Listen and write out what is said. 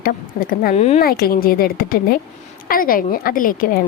അതൊക്കെ നന്നായി ക്ലീൻ ചെയ്തെടുത്തിട്ടുണ്ട്. അത് കഴിഞ്ഞ് അതിലേക്ക് വേണ്ട.